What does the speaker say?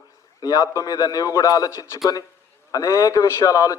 నీ ఆత్మ మీద నీవు కూడా ఆలోచించుకొని అనేక విషయాలు.